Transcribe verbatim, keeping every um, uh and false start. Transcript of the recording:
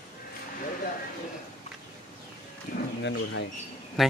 เงินอุทัย ไหน